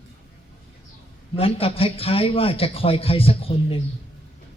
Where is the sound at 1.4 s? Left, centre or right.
Left.